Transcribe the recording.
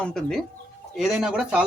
ఉంటుంది. ఏదైనా కూడా చాలా.